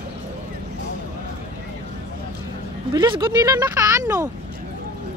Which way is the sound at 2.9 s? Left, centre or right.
Centre.